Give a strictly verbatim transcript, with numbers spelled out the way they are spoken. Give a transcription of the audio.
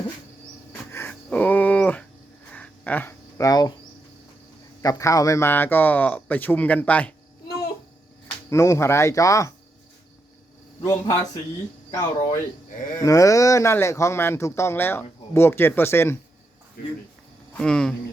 โอ้อะเรากับข้าวไม่มาก็ไปชุมกันไป นู่ นูอะไรจ้อ รวมภาษี เก้าร้อย เนอนั่นแหละของมันถูกต้องแล้ว บวกเจ็ดเปอร์เซ็นต์อืม ไม่มี